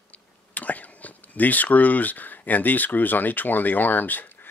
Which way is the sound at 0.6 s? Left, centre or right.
Left.